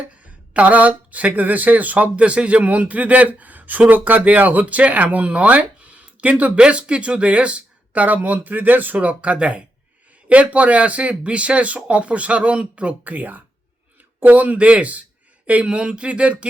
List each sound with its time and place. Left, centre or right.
0.5 s speech: right